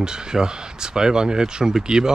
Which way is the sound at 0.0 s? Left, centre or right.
Centre.